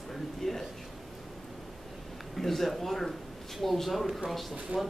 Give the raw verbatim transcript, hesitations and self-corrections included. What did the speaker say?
Right at the edge. As that water flows out across the flood.